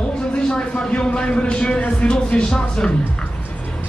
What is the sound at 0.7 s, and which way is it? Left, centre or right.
Speech, left.